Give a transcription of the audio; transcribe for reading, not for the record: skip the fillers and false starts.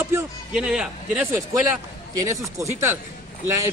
Tiene, vea, tiene su escuela, tiene sus cositas. El